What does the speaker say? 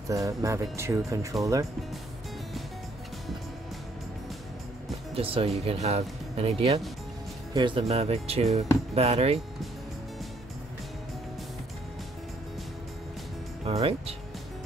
The Mavic 2 controller, just so you can have an idea. Here's the Mavic 2 battery. All right.